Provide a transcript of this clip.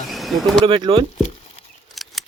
मोठं मोठं भेटलो.